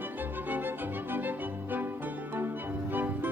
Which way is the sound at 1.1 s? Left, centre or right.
Right.